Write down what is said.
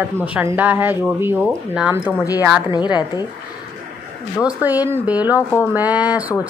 मुसंडा है, जो भी हो, नाम तो मुझे याद नहीं रहते। दोस्तों इन बेलों को मैं सोच